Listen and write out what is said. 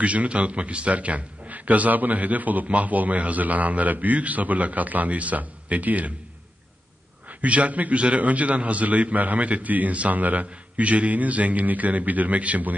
Gücünü tanıtmak isterken, gazabına hedef olup mahvolmaya hazırlananlara büyük sabırla katlandıysa ne diyelim? Yüceltmek üzere önceden hazırlayıp merhamet ettiği insanlara yüceliğinin zenginliklerini bildirmek için bunu